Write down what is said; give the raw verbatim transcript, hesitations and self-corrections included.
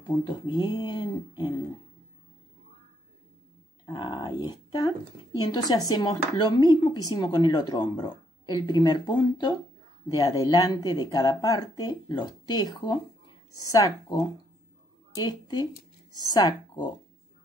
Puntos bien en... Ahí está. Y entonces hacemos lo mismo que hicimos con el otro hombro. El primer punto de adelante de cada parte, los tejo, saco este, saco.